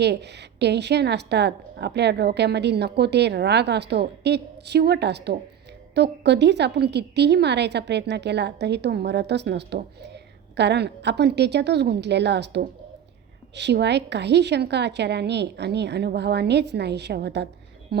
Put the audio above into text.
Tension असतात, आपल्या डोक्यामध्ये नको ते राग असतो, ते चिवट असतो. तो कधीच आपण कितीही मारायचा प्रयत्न केला तरी तो मरतच नसतो, कारण आपण त्याच्यातच गुंतलेला असतो. शिवाय काही शंका आचाराने आणि अनुभवानेच नाहीशा होतात.